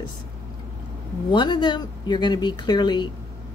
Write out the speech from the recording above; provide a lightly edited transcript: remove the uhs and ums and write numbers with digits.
One of them, you're going to be clearly